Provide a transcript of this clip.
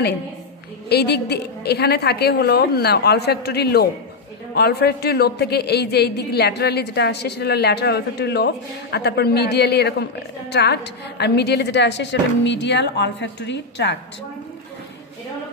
এই দিক দিয়ে এখানে থাকে হলো olfactory lobe. Olfactory lobe থেকে এই যে এই দিক ল্যাটারালি যেটা আসে সেটা হলো lateral olfactory lobe, আর তারপর মিডিয়ালি এরকম ট্রাক্ট, আর মিডিয়ালি যেটা আসে সেটা হলো medial olfactory tract.